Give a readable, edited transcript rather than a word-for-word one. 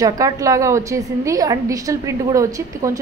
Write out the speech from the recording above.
జకాట్ లాగా వచ్చేసింది. And digital print కూడా వచ్చి కొంచెం.